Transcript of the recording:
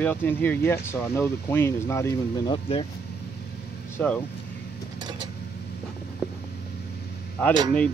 Built in here yet, so I know the queen has not even been up there. So I didn't need